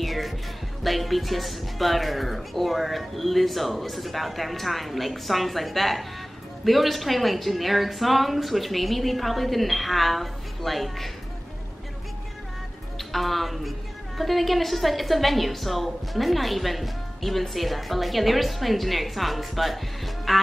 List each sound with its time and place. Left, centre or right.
0.0 s music: centre
0.8 s a woman's voice: centre
13.1 s a woman's voice: centre